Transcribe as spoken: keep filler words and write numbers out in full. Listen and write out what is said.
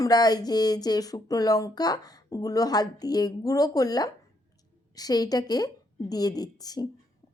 আমরা এই যে যে শুকনো লঙ্কাগুলো হাত দিয়ে গুঁড়ো করলাম, সেইটাকে দিয়ে দিচ্ছি।